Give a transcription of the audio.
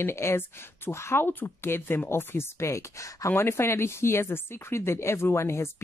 As to how to get them off his back. Hangwani finally hears a secret that everyone has